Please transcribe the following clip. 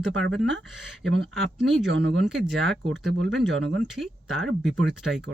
পারবেন না এবং আপনি জনগণকে যা করতে বলবেন জনগণ ঠিক তার বিপরীতটাই করবে।